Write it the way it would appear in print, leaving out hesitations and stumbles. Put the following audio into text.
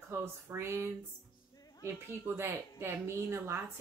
Close friends and people that mean a lot to